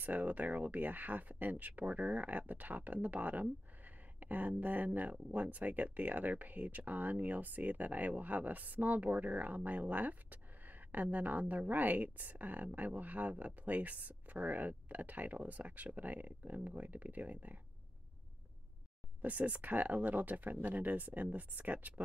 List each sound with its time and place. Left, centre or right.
0.0 s speech: right
19.2 s speech: right